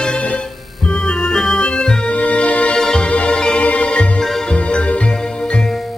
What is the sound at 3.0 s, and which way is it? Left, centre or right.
Music, left.